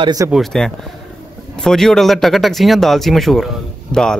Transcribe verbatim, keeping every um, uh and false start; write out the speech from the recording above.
से पूछते हैं, फौजी होटल का टका टक सी या दाल सी मशहूर? दाल।